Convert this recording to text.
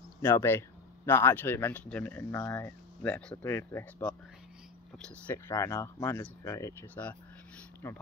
No, B. Not actually mentioned him in my episode 3 of this, but episode 6 right now. Mine is very itchy, so.